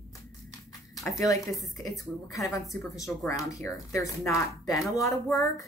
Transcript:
I feel like we're kind of on superficial ground here. There's not been a lot of work.